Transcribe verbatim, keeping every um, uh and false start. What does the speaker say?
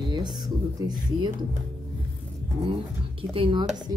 Isso do tecido, né? Aqui tem nove centímetros.